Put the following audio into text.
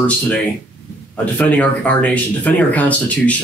Today, defending our nation, defending our Constitution.